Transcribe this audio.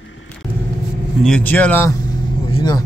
Niedziela, godzina.